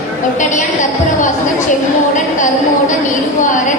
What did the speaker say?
ஒட்டடியான், கற்பூரவாசகன், செம்மோடன், கருமோடன், இருவாரன்.